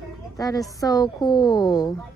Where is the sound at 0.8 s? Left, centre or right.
Centre.